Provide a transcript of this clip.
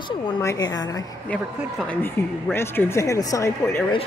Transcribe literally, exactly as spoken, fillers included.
Also, one might add, I never could find the restrooms. They had a sign pointing at